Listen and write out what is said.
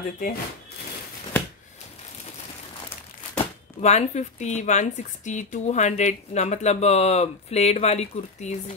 देते हैं। 150, 160, 200 ना, मतलब फ्लेड वाली कुर्तीज़।